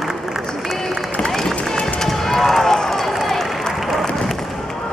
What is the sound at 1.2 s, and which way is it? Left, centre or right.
Run, centre.